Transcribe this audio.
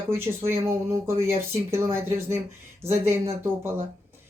Дякуючи своєму внукові, я 7 кілометрів з ним за день натопала.